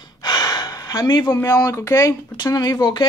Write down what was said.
I'm evil, Melnick, okay? Pretend I'm evil, okay?